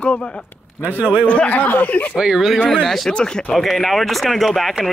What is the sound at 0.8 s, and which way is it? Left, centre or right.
Speech, right.